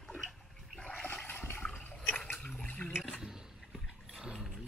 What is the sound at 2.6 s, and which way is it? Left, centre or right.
Water, left.